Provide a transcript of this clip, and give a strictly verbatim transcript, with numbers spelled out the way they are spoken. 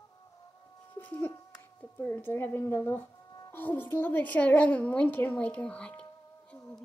The birds are having the little, oh, we love each other, and then Lincoln and Lake are like, I love